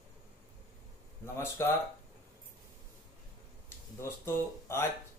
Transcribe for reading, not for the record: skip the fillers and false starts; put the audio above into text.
नमस्कार दोस्तों, आज।